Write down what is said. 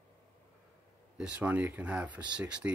This one you can have for 60